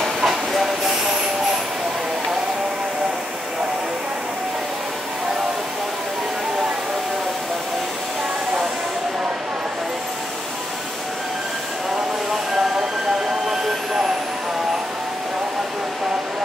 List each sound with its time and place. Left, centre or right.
0.2 s train: centre
13.5 s vehicle: centre